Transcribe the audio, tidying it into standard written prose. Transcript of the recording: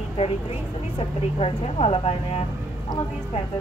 33 Semi Cartoon Lullaby Land. All of these panthers.